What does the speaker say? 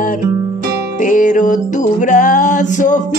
Pero tu brazo.